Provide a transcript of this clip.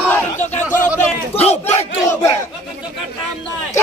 Go back, go back.